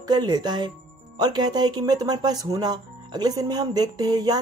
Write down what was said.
कर लेता है और कहता है कि मैं तुम्हारे पास हूं ना। अगले सीन में हम देखते हैं यान।